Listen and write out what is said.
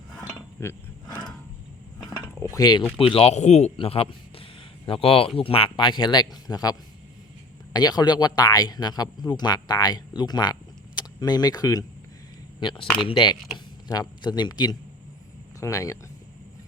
โอเค ลูกปืนล้อคู่นะครับ แล้วก็ลูกหมากปลายแขนเหล็กนะครับ อันนี้เขาเรียกว่าตายนะครับ ลูกหมากตาย ลูกหมาก ไม่คืน เนี่ยสนิมแดกนะครับ สนิมกิน ข้างในเนี่ย